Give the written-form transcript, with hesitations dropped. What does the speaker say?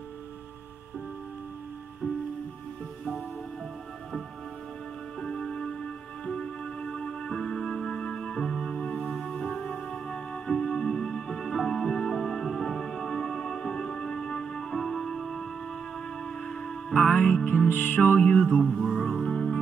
I can show you the world.